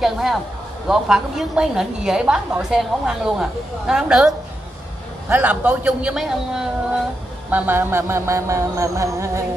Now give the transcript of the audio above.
Chân phải không? Rồi ông Phật cũng dứt mấy nịnh gì vậy bán bò sen ông ăn luôn à. Nó không được, phải làm tôi chung với mấy ông mà.